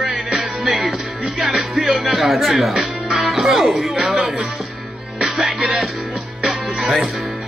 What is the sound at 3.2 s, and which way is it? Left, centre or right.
Speech, centre.